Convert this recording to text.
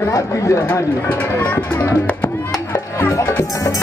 की जय। हाँ जी।